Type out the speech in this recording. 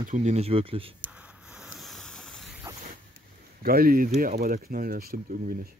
Tun die nicht wirklich. Geile Idee, aber der Knall, der stimmt irgendwie nicht.